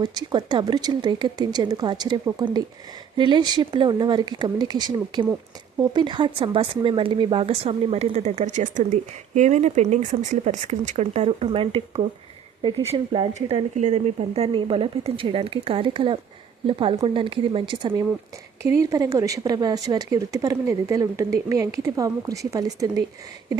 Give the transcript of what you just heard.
వచ్చి కొత్త అభిరుచులను రేకెత్తించేందుకు ఆశ్చర్యపోకండి. రిలేషన్షిప్లో ఉన్నవారికి కమ్యూనికేషన్ ముఖ్యము. ఓపెన్ హార్ట్ సంభాషణ మిమ్మల్ని మీ భాగస్వామిని మరింత దగ్గర చేస్తుంది. ఏవైనా పెండింగ్ సమస్యలు పరిష్కరించుకుంటారు. Romantic vacation plan చేయడానికి లేదా మీ బంధాన్ని బలోపేతం చేయడానికి కార్యకలాపాల్లో పాల్గొనడానికి ఇది మంచి సమయము. కెరీర్ పరంగా వృషభ రాశి వారికి వృత్తిపరమైన ఎదుగుదల ఉంటుంది. మీ అంకిత భావము కృషి ఫలిస్తుంది. ఇది.